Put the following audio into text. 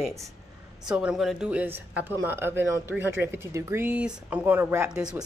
So what I'm going to do is I put my oven on 350 degrees. I'm going to wrap this with